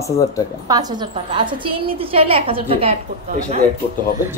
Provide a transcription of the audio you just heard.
5000 টাকা। 5000 টাকা। আচ্ছা, চেইন নিতে চাইলে 1000 টাকা অ্যাড করতে হবে। এর সাথে অ্যাড করতে হবে।